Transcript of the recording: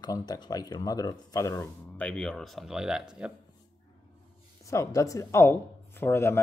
Contacts like your mother, father, baby, or something like that. Yep. So that's it all for the